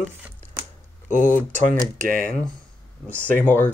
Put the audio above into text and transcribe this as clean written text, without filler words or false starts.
Little tongue again. Same order.